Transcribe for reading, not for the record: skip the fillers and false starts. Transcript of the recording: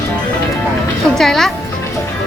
ถูกใจละ